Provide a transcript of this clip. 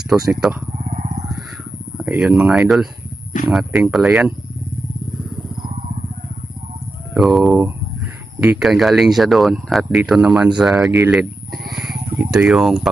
Gastos nito. Ayun mga idol, ang ating palayan. So, gikan galing siya doon at dito naman sa gilid. Ito yung